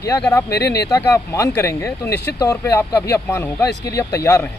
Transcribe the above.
अगर आप मेरे नेता का अपमान करेंगे तो निश्चित तौर पे आपका भी अपमान होगा, इसके लिए आप तैयार रहें।